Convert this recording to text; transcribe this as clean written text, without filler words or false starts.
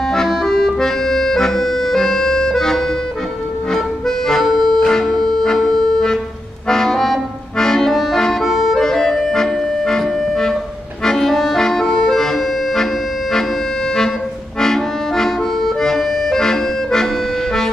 (no speech)